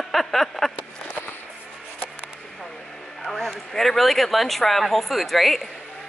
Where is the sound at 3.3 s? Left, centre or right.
Centre.